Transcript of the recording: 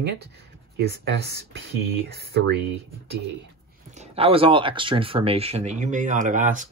It is sp3d. That was all extra information that you may not have asked